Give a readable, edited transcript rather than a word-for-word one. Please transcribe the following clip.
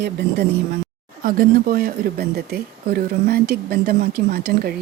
ബന്ധ നിയമങ്ങൾ. അകന്നുപോയ ഒരു ബന്ധത്തെ ഒരു റൊമാൻറ്റിക് ബന്ധമാക്കി മാറ്റാൻ കഴിയും.